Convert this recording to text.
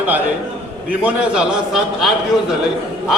आहे, निमोनिया झाला, 7-8 दिवस झाले.